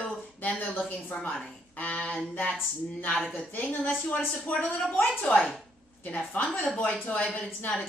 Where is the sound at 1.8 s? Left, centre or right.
Left.